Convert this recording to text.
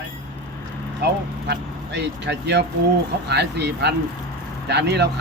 เขาผัดไอ้ไข่เจียวปูเขาขาย4,000จานนี้เรา